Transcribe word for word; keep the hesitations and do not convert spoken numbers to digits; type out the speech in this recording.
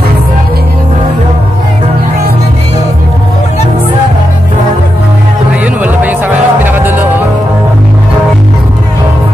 Ayun, wala pa yung sa pinakadulo. Oh.